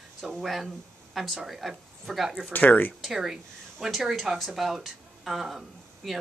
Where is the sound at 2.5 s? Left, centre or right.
Left.